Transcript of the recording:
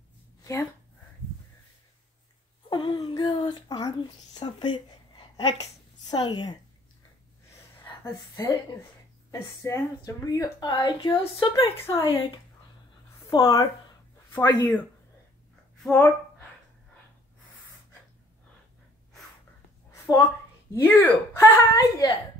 Yep. Oh my god, I'm so excited. I said we are just super excited for you. For you. Haha, yeah.